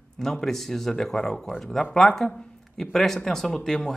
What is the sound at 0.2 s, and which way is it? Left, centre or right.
Speech, centre.